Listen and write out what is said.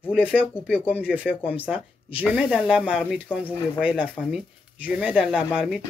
Vous le faites couper comme je fais comme ça. Je mets dans la marmite comme vous me voyez la famille. Je mets dans la marmite.